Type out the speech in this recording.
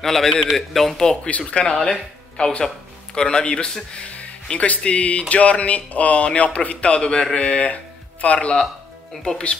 Non la vedete da un po' qui sul canale, causa coronavirus. In questi giorni ne ho approfittato per farla un po' più